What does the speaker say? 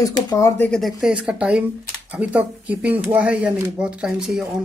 इसको पावर दे के देखते हैं इसका टाइम अभी तक कीपिंग हुआ है या नहीं। बहुत टाइम से ये ऑन।